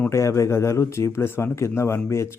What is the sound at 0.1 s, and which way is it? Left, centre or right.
Speech, left.